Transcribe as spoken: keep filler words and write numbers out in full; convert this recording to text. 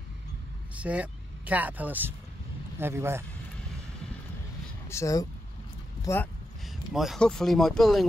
See it? Caterpillars everywhere. So, but my hopefully my building